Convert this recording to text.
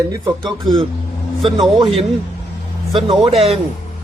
ที่สุดก็คือสโหนหิน สโหนแดง